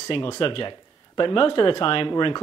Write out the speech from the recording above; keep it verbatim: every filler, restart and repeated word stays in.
Single subject. But most of the time, we're including